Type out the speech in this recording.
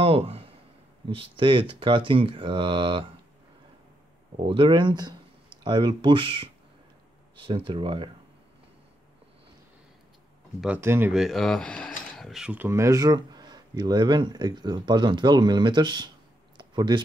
Now, instead cutting other end, I will push center wire. But anyway, I should to measure 12 millimeters for this.